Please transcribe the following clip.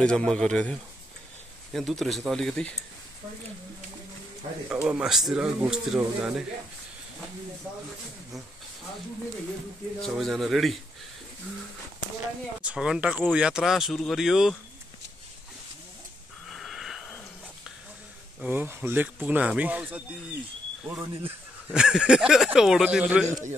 जम्मा गरेको थियो। यहाँ दुध रहेछ त अलिकति। अब मासतिर गुठतिर हो जाने। सबैजना रेडी। 6 घन्टाको यात्रा सुरु गरियो। अब लेक पुग्न हामी। ओडोनिल।